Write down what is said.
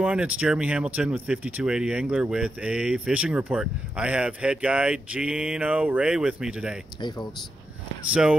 Everyone, it's Jeremy Hamilton with 5280 Angler with a fishing report. I have head guide Gino Ray with me today. Hey, folks. So